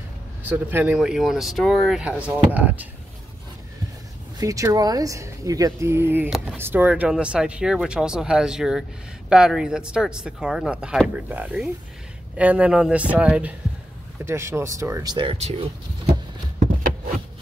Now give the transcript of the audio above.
So depending what you want to store, it has all that. Feature-wise, you get the storage on the side here, which also has your battery that starts the car, not the hybrid battery. And then on this side, additional storage there too.